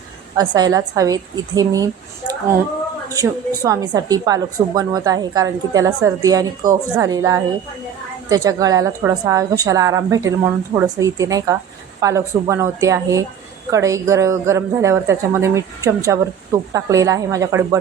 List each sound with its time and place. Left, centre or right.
0.3 s a woman's voice: centre